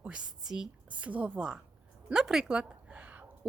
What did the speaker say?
Ось ці слова. Наприклад,